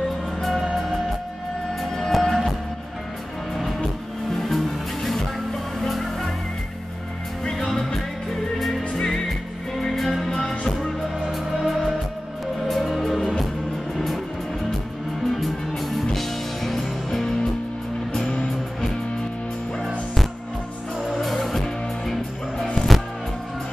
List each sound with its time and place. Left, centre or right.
0.4 s music: centre
1.8 s music: centre
4.3 s music: centre
7.5 s music: centre
11.2 s music: centre
15.2 s music: centre
18.2 s music: left
21.0 s music: centre